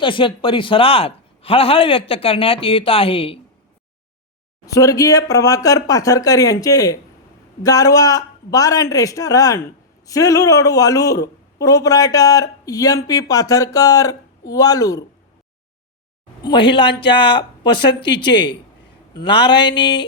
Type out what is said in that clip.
तसेच परिसरात हळहळ व्यक्त करण्यात येत आहे. स्वर्गीय प्रभाकर पाथरकर यांचे गारवा bar and restaurant, Selu road, Walur, proprietor MP Patharkar, Walur. महिलांच्या पसंतीचे नारायणी.